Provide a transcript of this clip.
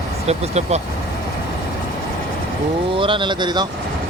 Step ஸ்டெப்பாக பூரா நிலக்கரி தான்.